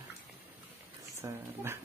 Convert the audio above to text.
Salah.